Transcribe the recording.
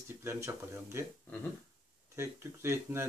Diplerini çapalayalım diye. Hı hı. Tek tük zeytinler.